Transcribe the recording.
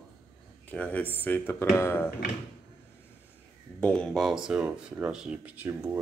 Que é a receita para bombar o seu filhote de pitbull.